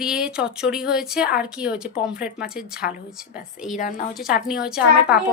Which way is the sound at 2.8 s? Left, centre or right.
Left.